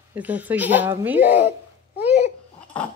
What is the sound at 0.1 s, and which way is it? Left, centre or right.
Speech, centre.